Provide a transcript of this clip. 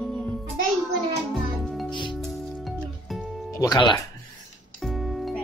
I bet you're gonna have none. What color?